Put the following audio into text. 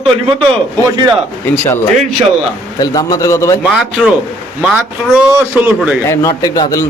তো নিব তো প্রবাসীরা? ইনশাল্লাহ। ইনশাল্লাহ। তাহলে দাম মাত্র কত ভাই? মাত্র মাত্র 1600 টাকা। নটটা একটু হাতে।